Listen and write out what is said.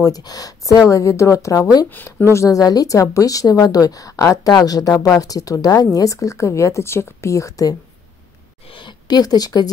Целое ведро травы нужно залить обычной водой, а также добавьте туда несколько веточек пихты. Пихточка